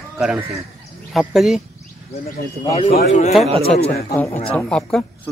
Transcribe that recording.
करण सिंह। आपका जी? अच्छा, आपका?